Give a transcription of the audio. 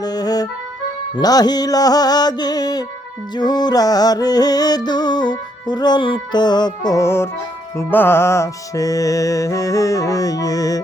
নাহি লাগে জুরারে দুরন্ত পর বাসে।